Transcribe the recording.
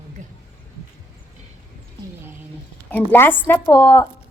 Ayan. And last na po,